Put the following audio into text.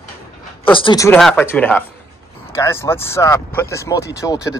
Let's do 2.5 by 2.5. Guys, let's put this multi-tool to the